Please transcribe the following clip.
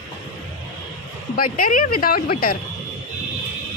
Butter या without butter?